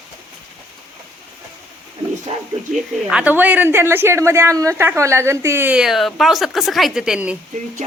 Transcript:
आणि सारखंच येते. आता वैरण त्यांना शेडमध्ये आणूनच टाकावं लागेल. ते पावसात कसं खायचं त्यांनी? तरी.